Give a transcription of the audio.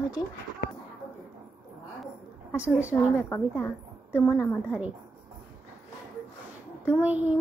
ଆସନ୍ତୁ ଶୁଣିବା କବିତା ତୁମ ନାମ ଧରେ। ତୁମେ ହିଁ।